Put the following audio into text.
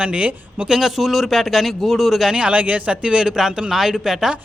అండి. ముఖ్యంగా సూళ్లూరుపేట కానీ, గూడూరు కానీ, అలాగే సత్యవేడు ప్రాంతం, నాయుడుపేట,